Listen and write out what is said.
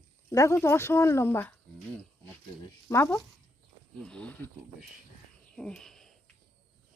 দেখো তোমার সমান লম্বা। আমার চেয়ে বেশি। মাপো। বলছি তো বেশি।